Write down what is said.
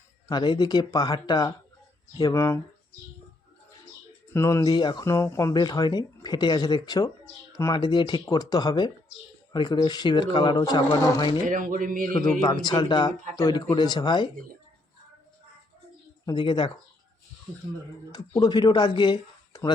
আর এইদিকে পাহাড়টা এবং নন্দী এখনও কমপ্লিট হয়নি, ফেটে গেছে দেখছো, তো মাটি দিয়ে ঠিক করতে হবে। আর করে শিবের কালারও চাপানো হয়নি, শুধু বাগছালটা তৈরি করেছে ভাই। ওদিকে দেখো। তো পুরো ভিডিওটা আজকে তোমরা।